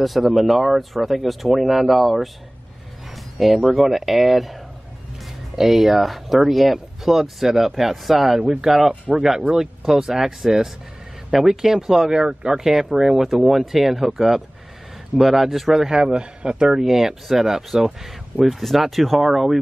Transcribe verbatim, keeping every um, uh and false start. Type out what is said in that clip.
This is the Menards for I think it was twenty-nine dollars, and we're going to add a uh, thirty amp plug setup outside. We've got we've got really close access. Now we can plug our, our camper in with the one ten hookup, but I'd just rather have a, a thirty amp setup. So we've, it's not too hard. All we